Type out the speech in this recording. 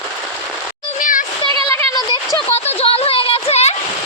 তুমি আসতে গেলে কেন? দেখছো কত জল হয়ে গেছে।